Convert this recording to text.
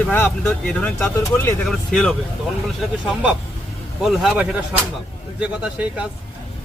ভাই আপনি তো এই ধরনের চা তৈরি করলে এটা সেল হবে। তখন বলে সেটা কি সম্ভব? বল হ্যাঁ ভাই সেটা সম্ভব। যে কথা সেই কাজ।